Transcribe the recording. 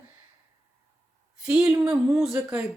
Фільми, музика.